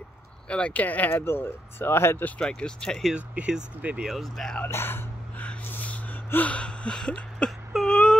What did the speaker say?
And I can't handle it. So I had to strike his videos down.